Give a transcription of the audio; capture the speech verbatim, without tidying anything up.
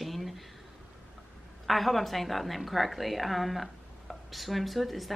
I hope I'm saying that name correctly. Um, swimsuit, is that?